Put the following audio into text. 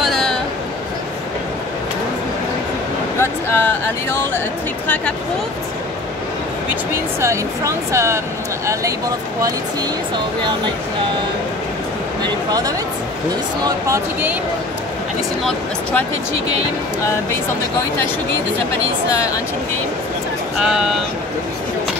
Got a little Tric Trac approved, which means in France a label of quality, so we are like very proud of it. So this is more a party game, and this is more a strategy game based on the Goita Shogi, the Japanese ancient game.